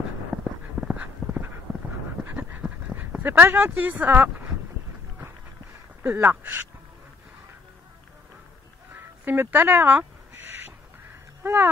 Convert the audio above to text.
C'est pas gentil ça. Là. C'est mieux tout à l'heure, hein. Là.